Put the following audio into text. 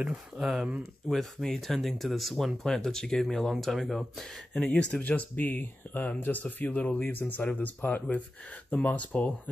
With me tending to this one plant that she gave me a long time ago, and it used to just be just a few little leaves inside of this pot with the moss pole.